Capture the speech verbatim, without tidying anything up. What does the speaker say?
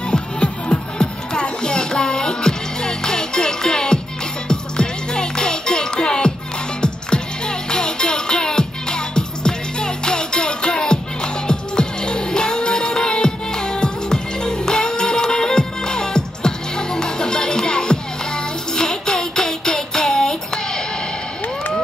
K K K K K. It's a piece of K K K K K. K K K K. Yeah, piece of K K K K K. 하고 먹어버리다. K K K K K.